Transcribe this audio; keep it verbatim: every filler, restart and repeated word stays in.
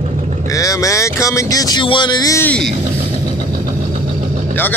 Yeah, man, come and get you one of these. Y'all got